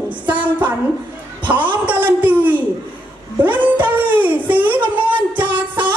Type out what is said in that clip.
สร้างฝันพร้อมการันตี บุญทวีศรีกมลจากส.